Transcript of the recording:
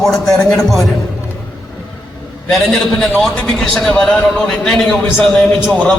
Board തെരഞ്ഞെടുപ്പ് വരും. തെരഞ്ഞെടുപ്പിന്റെ നോട്ടിഫിക്കേഷന് വരാനുള്ള റിട്ടേണിംഗ് ഓഫീസറെ നിയമിച്ചു.